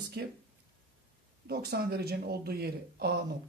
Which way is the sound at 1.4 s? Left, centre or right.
Right.